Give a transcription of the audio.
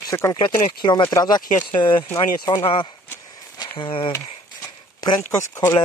Przy konkretnych kilometrażach jest naniesiona prędkość.